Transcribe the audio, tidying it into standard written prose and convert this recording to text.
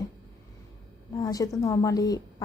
বাংলাদেশে তো নর্মালি।